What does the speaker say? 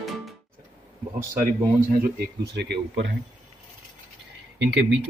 बहुत सारी बोन्स हैं जो एक दूसरे के ऊपर हैं। इनके बीच।